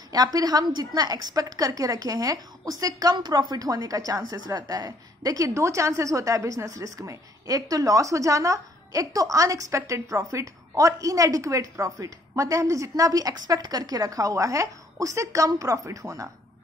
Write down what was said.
या फिर हम जितना एक्सपेक्ट करके रखे हैं उससे कम प्रॉफिट होने का चांसेस रहता है। देखिए, दो चांसेस होता है बिजनेस रिस्क में, एक तो लॉस हो जाना, एक तो अनएक्सपेक्टेड प्रॉफिट और इनएडिक्वेट प्रॉफिट, मतलब हमने जितना भी एक्सपेक्ट करके रखा हुआ है उससे कम प्रॉफिट होना।